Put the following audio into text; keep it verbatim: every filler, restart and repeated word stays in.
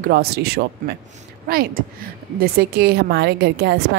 Grocery shop में, right. जैसे कि हमारे घर के आसपास।